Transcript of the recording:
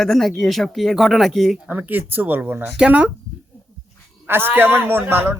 নাকি এসব কি ঘটনা কি? আমি কিচ্ছু বলবো না। কেন? আজকে আমার মন ভালো।